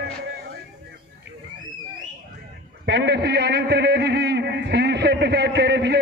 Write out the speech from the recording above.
Pandit Shri Anand Trivedi ji, Shri Ishwar Prasad Chaurasia.